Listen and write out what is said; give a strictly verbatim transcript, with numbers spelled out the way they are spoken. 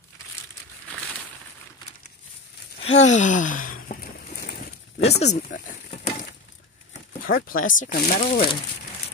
This is hard plastic or metal or...